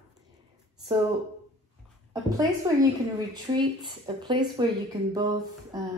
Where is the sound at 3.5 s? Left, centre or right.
Centre.